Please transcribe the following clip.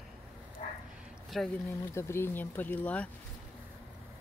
Травяным удобрением полила.